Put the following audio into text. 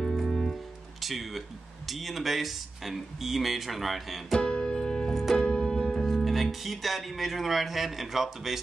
To D in the bass and E major in the right hand. And then keep that E major in the right hand and drop the bass.